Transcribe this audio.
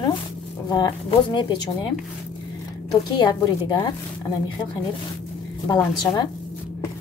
Ва боз мепечонем, то ки як бори дигар анами хел хамир баланд шавад.